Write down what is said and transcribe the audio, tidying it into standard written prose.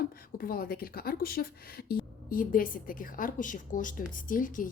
Купувала декілька аркушів, і 10 таких аркушів коштують стільки.